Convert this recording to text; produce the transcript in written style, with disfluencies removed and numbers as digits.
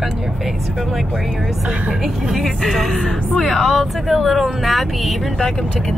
On your face from like where you were sleeping. We all took a little nappy. Even Beckham took a